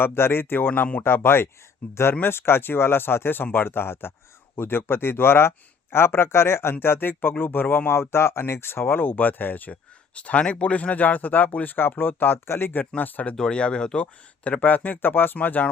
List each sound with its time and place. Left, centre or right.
0.0 s speech: left
1.8 s speech: left
2.2 s speech: left
8.1 s speech: left
10.2 s speech: left
13.3 s speech: centre; by 15.7 s left